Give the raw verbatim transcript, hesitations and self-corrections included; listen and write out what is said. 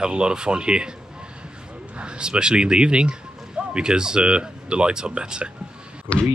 Have a lot of fun here, especially in the evening, because uh, the lights are better. Korea.